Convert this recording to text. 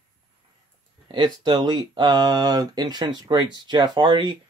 It's the Elite entrance greats Jeff Hardy.